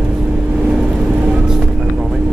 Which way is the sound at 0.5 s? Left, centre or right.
Centre.